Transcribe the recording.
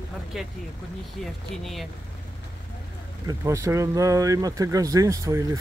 Marketi, kod njih je jeftinije. Pretpostavljam da imate gazdinstvo ili